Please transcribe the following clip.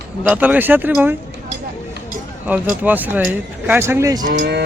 दाताला कशी आहेत रे भाऊ? अवजात वासर आहेत. काय सांगले?